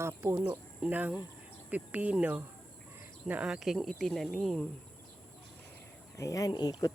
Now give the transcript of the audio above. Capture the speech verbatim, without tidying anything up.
Puno ng pipino na aking itinanim. Ayan, ikot.